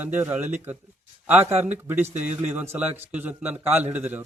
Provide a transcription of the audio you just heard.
ತಂದೆಯವ್ರು ಅಳಲಿಕ್ಕತ್ತು. ಆ ಕಾರಣಕ್ಕೆ ಬಿಡಿಸ್ದೆ, ಇರ್ಲಿ ಇದೊಂದ್ಸಲ ಎಕ್ಸ್ಕ್ಯೂಸ್ ಅಂತ ನಾನು ಕಾಲ್ ಹಿಡಿದ್ರಿ ಅವ್ರು.